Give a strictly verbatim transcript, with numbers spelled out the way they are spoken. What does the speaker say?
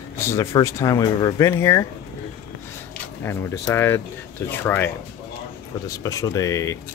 This is the first time we've ever been here, and we decided to try it for the special day.